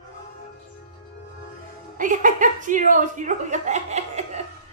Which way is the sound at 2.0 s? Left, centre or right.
Right.